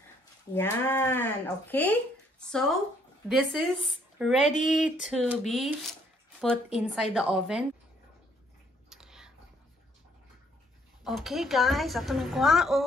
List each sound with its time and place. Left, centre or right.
0.6 s a woman's voice: centre
4.4 s speech: left
4.6 s a woman's voice: centre
8.9 s a sound: centre
11.1 s a woman's voice: centre